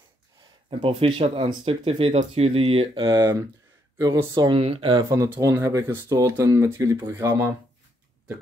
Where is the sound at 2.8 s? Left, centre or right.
Right.